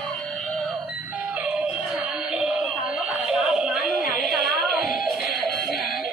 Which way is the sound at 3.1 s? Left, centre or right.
Centre.